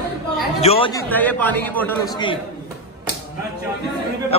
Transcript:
जो जीता है ये पानी की बोतल उसकी।